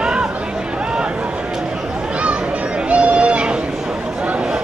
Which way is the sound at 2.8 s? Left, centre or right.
Right.